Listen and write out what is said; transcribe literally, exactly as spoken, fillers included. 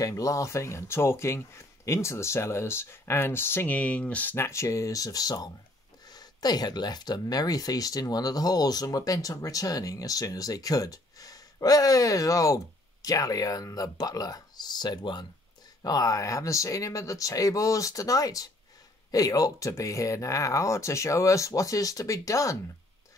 Came laughing and talking into the cellars and singing snatches of song. They had left a merry feast in one of the halls and were bent on returning as soon as they could. "Where's old Galleon, the butler?" said one. "I haven't seen him at the tables tonight. He ought to be here now to show us what is to be done."